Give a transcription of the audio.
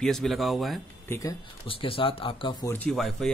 भी लगा हुआ है, ठीक है। उसके साथ आपका 4G wifi.